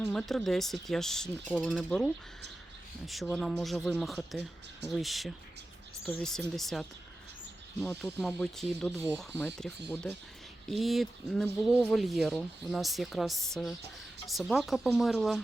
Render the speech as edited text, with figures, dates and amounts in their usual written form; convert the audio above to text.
Метр 10 я ж ніколи не беру, що вона може вимахати вище 180. Ну, а тут, мабуть, і до 2 метрів буде. І не було вольєру. У нас якраз собака померла.